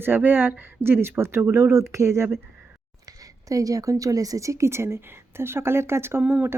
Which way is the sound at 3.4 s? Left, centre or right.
Right.